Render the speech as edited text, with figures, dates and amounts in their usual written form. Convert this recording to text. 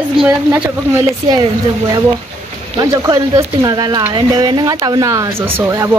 Kumele kunajob kumele siyenze bo, yabo. Manje khona into esidingakalayo and wena ngathi awunazo, so yabo.